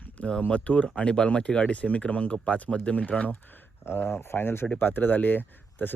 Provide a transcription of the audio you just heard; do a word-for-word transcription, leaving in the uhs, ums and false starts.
अ, मथुर आणि बालमाची गाडी सेमी क्रमांक पाचमध्ये मित्रांनो अ, फायनलसाठी पात्र झाली आहे. तसंच.